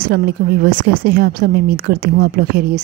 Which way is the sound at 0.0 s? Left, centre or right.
Right.